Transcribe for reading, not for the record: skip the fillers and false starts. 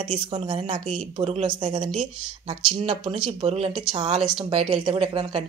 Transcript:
తీసుకోను కానీ నాకు ఈ బొరుగులు వస్తాయి కదండి, నాకు చిన్నప్పటి నుంచి ఈ బొరుగులు అంటే చాలా ఇష్టం. బయట వెళ్తే కూడా ఎక్కడైనా.